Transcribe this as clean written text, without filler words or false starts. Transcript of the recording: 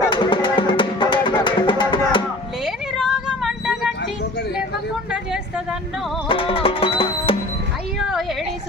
లేని రోగం అంటగట్టి లేవకుండా చేస్తదన్నో. అయ్యో ఏడి.